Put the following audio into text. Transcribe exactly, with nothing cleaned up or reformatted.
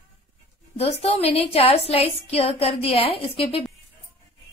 दोस्तों मैंने चार स्लाइस कर दिया है, इसके पे।